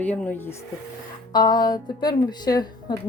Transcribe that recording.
Приємно їсти. А тепер ми ще одне.